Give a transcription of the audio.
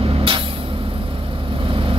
(no speech)